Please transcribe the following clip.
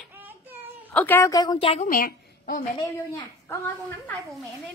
Ok ok con trai của mẹ. Ồ, mẹ đeo vô nha. Con ơi, con nắm tay phụ mẹ đi.